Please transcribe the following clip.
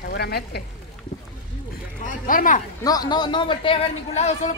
Seguramente. Norma, no volteé a ver ningún lado, solo.